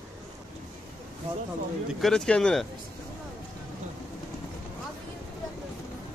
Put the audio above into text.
Dikkat et kendine.